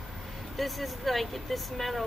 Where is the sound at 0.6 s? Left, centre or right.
Centre.